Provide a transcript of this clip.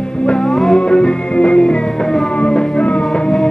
We'll only hear our song.